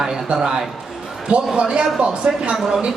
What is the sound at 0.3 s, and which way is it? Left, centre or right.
Speech, right.